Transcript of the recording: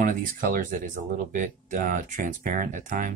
One of these colors that is a little bit transparent at times.